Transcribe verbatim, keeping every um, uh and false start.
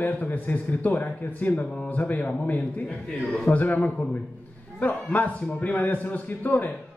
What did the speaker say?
Che sei scrittore, anche il sindaco non lo sapeva a momenti, non lo sapeva manco lui. Però Massimo, prima di essere uno scrittore,